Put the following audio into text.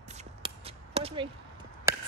4-3.